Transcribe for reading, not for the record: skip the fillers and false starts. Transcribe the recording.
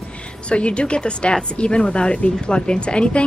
So you do get the stats even without it being plugged into anything.